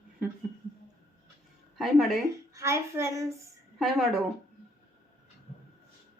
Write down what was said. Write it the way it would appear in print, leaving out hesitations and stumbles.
Hi ಮಾಡಿ. Hi friends. Hi ಮಾಡು.